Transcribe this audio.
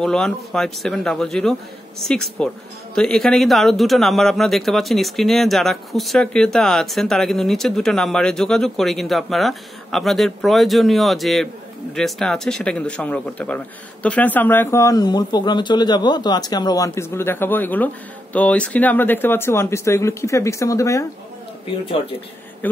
11570064। তো এখানে কিন্তু আরো দুটো নাম্বার আপনারা দেখতে পাচ্ছেন স্ক্রিনে। যারা খুচরা ক্রেতা আছেন তারা কিন্তু নিচে দুটো নাম্বারে যোগাযোগ করে কিন্তু আপনারা আপনাদের প্রয়োজনীয় যে ড্রেসটা আছে সেটা কিন্তু সংগ্রহ করতে পারবেন। তো ফ্রেন্ডস, আমরা এখন মূল প্রোগ্রামে চলে যাব। তো আজকে আমরা ওয়ান পিসগুলো দেখাবো এগুলো। তো স্ক্রিনে আমরা দেখতে পাচ্ছি ওয়ান পিস। তো এগুলো কি ফ্যাব্রিক্সের মধ্যে ভাইয়া? Pure georgette.